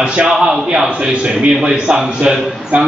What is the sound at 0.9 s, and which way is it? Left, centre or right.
A man's voice, right.